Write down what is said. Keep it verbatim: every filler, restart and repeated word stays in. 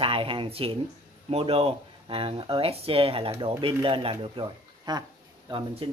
Xài hàng xịn Modo, hàng e ét xê hay là độ pin lên là được rồi ha. Rồi mình xin.